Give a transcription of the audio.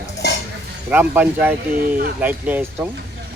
గ్రామ పంచాయతీ లైట్లు వేస్తాం.